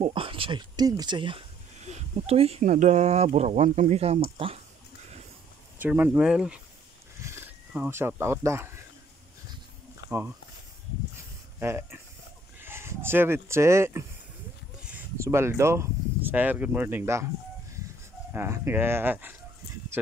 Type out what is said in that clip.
Oh, excited saya. Utoy, nada burawan kami ka mata. Sir Manuel. Oh, shout out da. Oh. Sir Ritche Subaldo. Sir, good morning da. Kaya.